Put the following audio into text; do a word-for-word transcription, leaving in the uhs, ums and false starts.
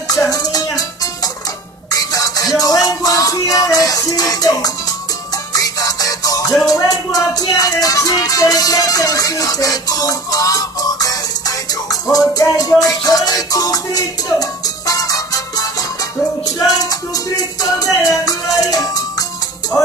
Mía. Yo vengo aquí a decirte, yo vengo aquí a decirte que te quites tú, porque yo soy tu Cristo, tú soy tu Cristo de la gloria.